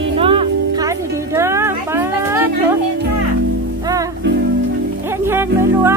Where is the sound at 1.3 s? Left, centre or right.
Centre.